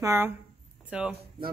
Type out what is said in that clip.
Tomorrow. So.